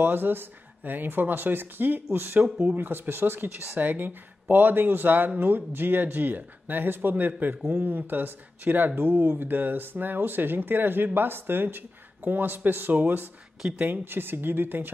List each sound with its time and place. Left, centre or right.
0.0 s speech: right